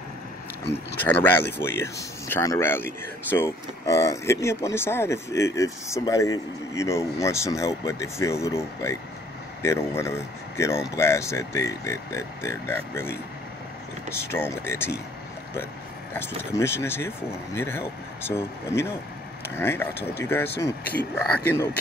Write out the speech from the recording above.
I'm trying to rally for you. I'm trying to rally. So hit me up on the side if somebody, you know, wants some help, but they feel a little like they don't want to get on blast that they're not really strong with their team. But that's what the commission is here for. I'm here to help. So let me know. All right, I'll talk to you guys soon. Keep rocking, though.